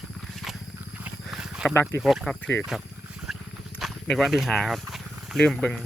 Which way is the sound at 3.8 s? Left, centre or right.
Centre.